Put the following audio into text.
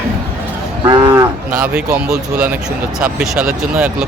নাভি কম্বল ঝুল অনেক সুন্দর। 26 সালের জন্য 1 লক্ষ।